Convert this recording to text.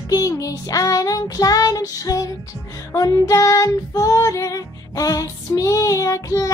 Ging ich einen kleinen Schritt und dann wurde es mir klar.